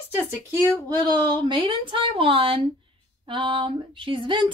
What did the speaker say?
It's just a cute little made in Taiwan. She's vintage.